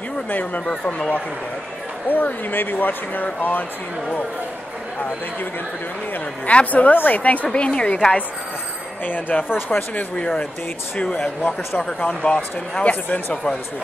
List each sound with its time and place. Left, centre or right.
0.3 s speech: left
0.7 s speech: left
2.0 s speech: left
6.4 s speech: left
7.5 s speech: left
9.0 s speech: left
9.9 s speech: left